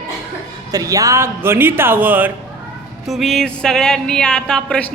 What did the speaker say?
तर या गणितावर तुम्ही सगळ्यांनी आता प्रश्न.